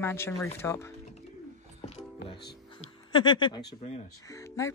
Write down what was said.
Mansion rooftop. Bless. Thanks for bringing us. No.